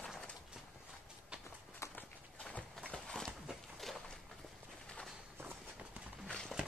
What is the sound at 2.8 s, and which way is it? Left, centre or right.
Horse, centre.